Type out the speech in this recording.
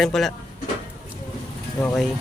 Rin pala. Okay.